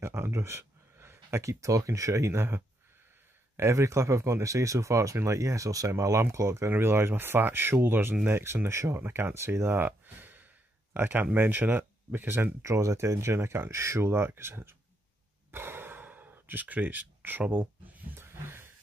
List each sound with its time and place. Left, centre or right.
0.0 s speech: right
12.6 s speech: right
15.5 s sigh: right